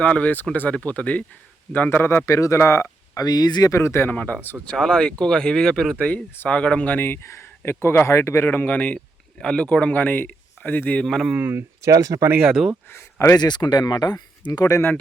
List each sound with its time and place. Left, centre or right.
0.0 s speech: centre
2.0 s speech: left
3.2 s speech: left
3.7 s speech: left
4.1 s speech: centre; by 8.4 s left
8.4 s speech: left
11.0 s speech: centre
11.3 s speech: right
11.8 s speech: right
12.5 s speech: centre
12.9 s speech: left
13.3 s speech: left